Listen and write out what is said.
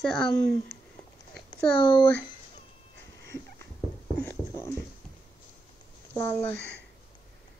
So, Lala.